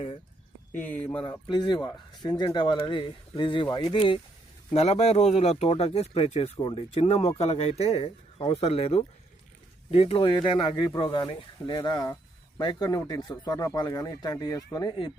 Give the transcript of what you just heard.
ఈ మన ప్లీజివా సింజెంటా వాళ్ళది ప్లీజివా, ఇది 40 రోజుల తోటకి స్ప్రే చేసుకోండి. చిన్న మొక్కలకైతే అవసరం లేదు. దీంట్లో ఏదైనా అగ్రిప్రో కానీ లేదా మైక్రోన్యూట్రిన్స్ స్వర్ణపాలు కానీ ఇట్లాంటివి చేసుకొని ఈ